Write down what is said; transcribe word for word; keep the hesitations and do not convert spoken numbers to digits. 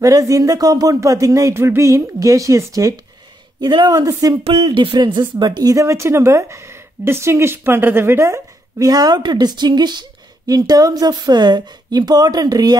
Whereas இந்த compound பார்த்தீங்கன்னா it will be in gaseous state. இதெல்லாம் வந்து simple differences. But இதை வச்சு நம்ம டிஸ்டிங்கிஷ் பண்ணுறதை விட we have to distinguish in terms of important rea.